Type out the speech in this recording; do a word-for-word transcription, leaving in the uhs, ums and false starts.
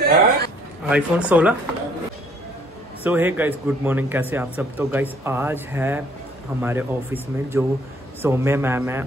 IPhone सोलह। So hey guys, good morning, कैसे आप सब? तो गाइस आज है हमारे ऑफिस में जो सौम्या मैम है।